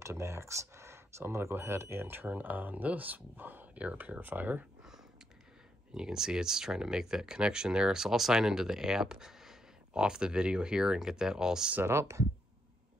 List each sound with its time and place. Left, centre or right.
0.0 s speech: right
5.9 s speech: centre
11.8 s speech: right